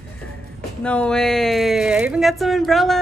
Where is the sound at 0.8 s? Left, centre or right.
Centre.